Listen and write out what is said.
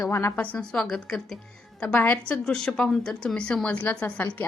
मनापासून स्वागत करते. तर बाहेरचं दृश्य पाहून तर तुम्ही समजलाच असाल की.